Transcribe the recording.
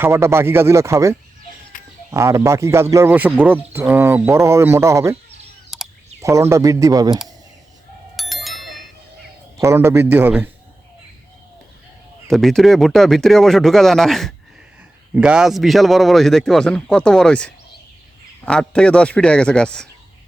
খাবারটা বাকি গাছগুলো খাবে, আর বাকি গাছগুলোর অবশ্য গ্রোথ বড় হবে, মোটা হবে, ফলনটা বৃদ্ধি পাবে, ফলনটা বৃদ্ধি হবে। তো ভিতরে ভুট্টার ভিতরে অবশ্য ঢুকা যায় না, গাছ বিশাল বড় বড় হয়েছে, দেখতে পাচ্ছেন কত বড় হয়েছে, 8 থেকে 10 ফিট হয়ে গেছে গাছ।